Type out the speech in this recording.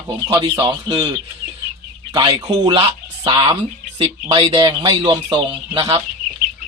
ผมข้อที่ 2 คือ ไก่คู่ละ 30 ใบแดงไม่รวมส่งนะครับ